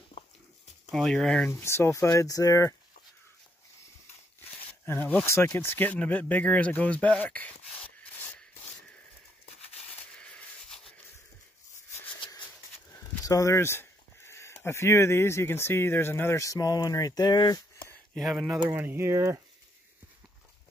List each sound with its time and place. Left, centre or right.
0.8 s speech: centre
1.5 s speech: left
4.5 s a sound: left
5.2 s speech: left; by 8.7 s centre
10.1 s a sound: centre
13.2 s speech: left
18.3 s speech: centre
18.7 s speech: right